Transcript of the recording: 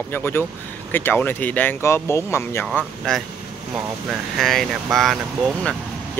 Nha cô chú. Cái chậu này thì đang có 4 mầm nhỏ đây, 1 nè, 2 nè, 3 nè, 4 nè.